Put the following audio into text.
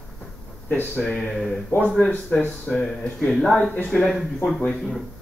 Θες Postgres, θες SQLite, SQLite είναι το default που έχει.